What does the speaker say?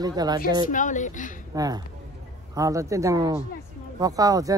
Li cas los de. Ho lawv tej neeg pob qab thiab.